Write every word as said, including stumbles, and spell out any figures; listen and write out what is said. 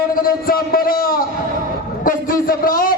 चांबरा कुस्ती सम्राट.